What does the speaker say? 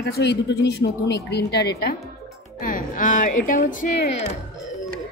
কাছে এই দুটো জিনিস নতুন, এই গ্রিনটার এটা। হ্যাঁ, আর এটা হচ্ছে।